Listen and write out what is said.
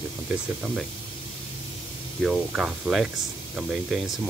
Acontecer também. E o Carflex também tem esse